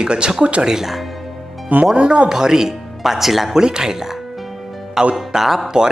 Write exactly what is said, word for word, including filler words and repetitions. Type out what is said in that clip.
ଗଛକୁ ଚଢ଼ିଲା, ମନ ଭରି ପାଚିଲା କୋଳି ଖାଇଲା। ଆଉ ତାପରେ।